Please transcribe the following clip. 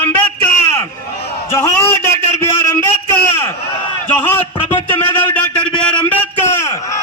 Ambedkar, Johar doctor BR Ambedkar, జోహార్ ప్రపంచ మేధావి doctor BR Ambedkar.